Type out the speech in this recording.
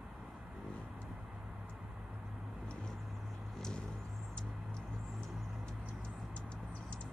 (no speech)